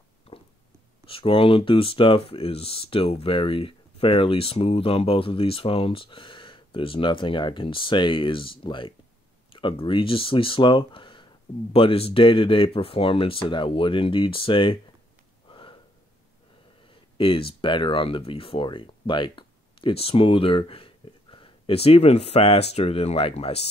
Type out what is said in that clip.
Scrolling through stuff is still very fairly smooth on both of these phones. There's nothing I can say is like egregiously slow, but it's day-to-day performance that I would indeed say is better on the V40. Like, it's smoother. It's even faster than like my